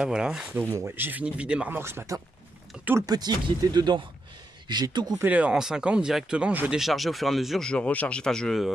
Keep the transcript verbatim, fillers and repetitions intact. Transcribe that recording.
Voilà, donc bon, ouais, j'ai fini de vider ma remorque ce matin. Tout le petit qui était dedans, j'ai tout coupé en cinquante directement, je déchargeais au fur et à mesure, je rechargeais, enfin je.